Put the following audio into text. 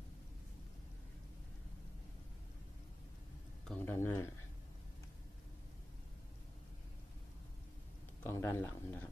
กล้องด้านหน้า กล้องด้านหลังนะครับ